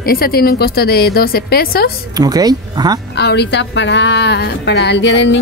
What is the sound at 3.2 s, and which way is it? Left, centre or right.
A woman's voice, left.